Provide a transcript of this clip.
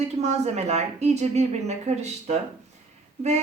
Malzemeler iyice birbirine karıştı ve